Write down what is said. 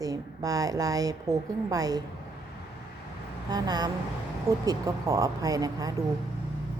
ใบลายโพครึ่งใบ ถ้าน้ำพูดผิดก็ขออภัยนะคะ ดู